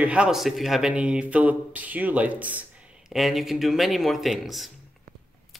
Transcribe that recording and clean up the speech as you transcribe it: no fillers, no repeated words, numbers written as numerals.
Your house if you have any Philips Hue lights, and you can do many more things.